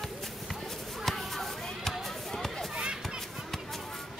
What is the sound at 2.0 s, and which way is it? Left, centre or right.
Basketball bounce, centre.